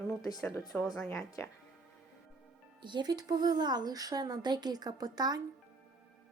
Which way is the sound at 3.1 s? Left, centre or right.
Right.